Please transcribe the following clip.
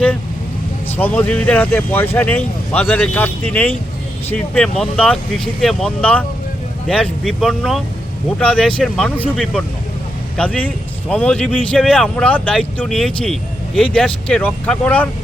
শ্রমজীবীদের হাতে পয়সা নেই, বাজারে ঘাটতি নেই, শিল্পে মন্দা, কৃষিতে মন্দা, দেশ বিপন্ন, গোটা দেশের মানুষও বিপন্ন। কাজেই শ্রমজীবী হিসেবে আমরা দায়িত্ব নিয়েছি এই দেশকে রক্ষা করার।